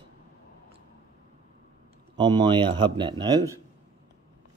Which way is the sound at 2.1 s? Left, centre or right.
Centre.